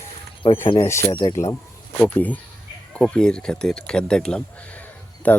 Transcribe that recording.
ওইখানে এসে দেখলাম কপির ক্ষেত দেখলাম। তার।